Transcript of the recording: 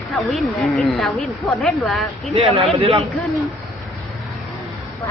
ทวินเนี่ยกินทวินพวกเห็นว่ากิน เนี่ยนะ จะไม่ มันได้รับ ดีขึ้น.